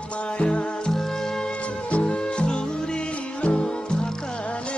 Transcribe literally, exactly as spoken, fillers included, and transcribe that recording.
मायालु। सुरिलो भाकाले।